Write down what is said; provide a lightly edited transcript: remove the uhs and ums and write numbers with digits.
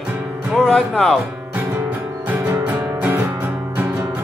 All right now.